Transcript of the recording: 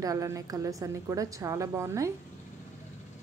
అలానే కలర్స్ అన్నీ కూడా చాలా బాగున్నాయి.